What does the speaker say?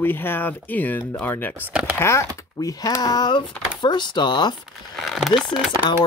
We have in our next pack, we have, first off, this is our